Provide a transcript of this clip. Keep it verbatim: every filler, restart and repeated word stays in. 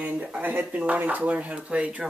And I had been wanting to learn how to play drums.